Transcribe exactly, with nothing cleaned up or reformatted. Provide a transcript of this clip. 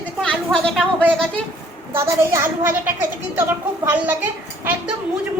দেখুন আলু ভাজাটাও হয়ে গেছে। দাদার এই আলু ভাজাটা খেতে কিন্তু আমার খুব ভালো লাগে, একদম মুচ।